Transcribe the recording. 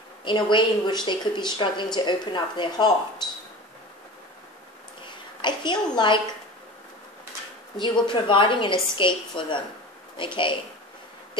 In a way in which they could be struggling to open up their heart. I feel like you were providing an escape for them, okay?